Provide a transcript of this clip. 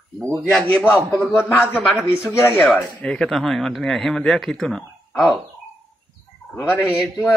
භූතයා කියපුවා ඔක්කොම කිව්වොත් මහත්තයෝ මට පිස්සු කියලා කියනවා. ඒක තමයි මට නිකන් එහෙම දෙයක් හිතුණා. ඔව්. මොකද හේතුව?